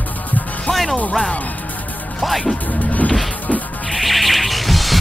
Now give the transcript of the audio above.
Final round. Fight!